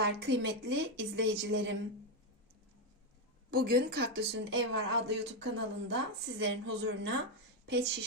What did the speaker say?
Kıymetli izleyicilerim. Bugün Kaktüsün Ev Var adlı YouTube kanalında sizlerin huzuruna pet şişe.